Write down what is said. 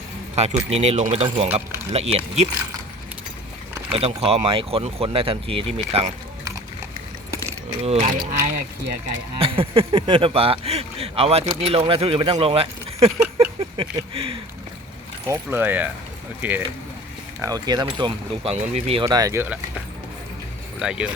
ถ้าชุดนี้นี่ลงไม่ต้องห่วงครับ ละเอียดยิบ ไม่ต้องขอหมายค้นค้นได้ทันทีที่มีตังค์ เออ ไก่อายอะเคลียร์ไก่อายอะ ป๋าเอาว่าชุดนี้ลงแล้วชุดอื่นไม่ต้องลงแล้ว ครบเลยอ่ะ โอเค โอเคท่านผู้ชมดูฝั่งนู้นพี่ๆเขาได้เยอะแล้ว ได้เยอะ